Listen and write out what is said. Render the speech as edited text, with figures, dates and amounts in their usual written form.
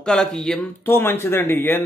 మొక్కలకి ఎంతో మంచిదండి.